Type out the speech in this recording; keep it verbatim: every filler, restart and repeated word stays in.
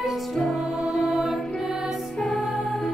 Darkness.